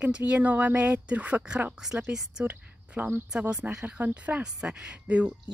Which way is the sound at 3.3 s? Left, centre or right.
Centre.